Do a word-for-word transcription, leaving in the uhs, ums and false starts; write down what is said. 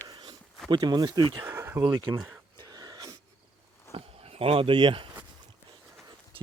Потім вони стають великими. Вона дає.